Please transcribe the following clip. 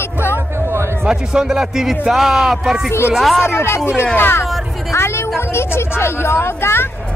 Ma ci sono delle attività particolari Sì, ci sono le oppure? attività. Alle 11 c'è yoga.